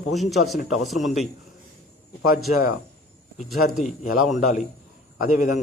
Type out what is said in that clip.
పోషించాల్సిన అవసరం ఉంది. ఉపాధ్యాయ విద్యార్థి ఎలా ఉండాలి, అదేవిధంగా.